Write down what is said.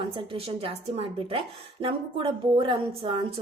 Concentration ಜಾಸ್ತಿ ಮಾಡಿಬಿಟ್ರೆ ನಮಗೂ ಕೂಡ ಬೋರ್ ಅನ್ಸುತ್ತೆ.